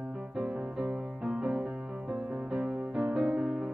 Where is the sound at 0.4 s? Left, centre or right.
Centre.